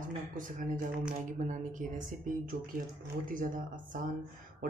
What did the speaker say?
आज मैं आपको सिखाने जा रहा हूँ मैगी बनाने की रेसिपी, जो कि अब बहुत ही ज़्यादा आसान और।